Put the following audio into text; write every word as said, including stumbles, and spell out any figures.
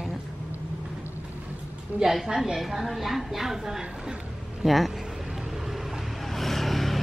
Giờ sáng về sao nó dán cháo sao ăn? Dạ.